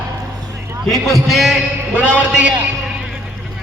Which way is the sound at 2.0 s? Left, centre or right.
Centre.